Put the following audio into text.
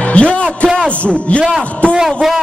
Я кажу, я хто вам?